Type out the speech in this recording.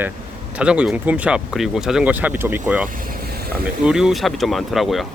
자전거 용품샵 그리고 자전거 샵이 좀 있고요. 그다음에 의류샵이 좀 많더라고요.